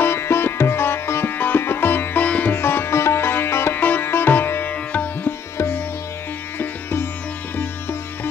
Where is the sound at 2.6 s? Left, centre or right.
Left.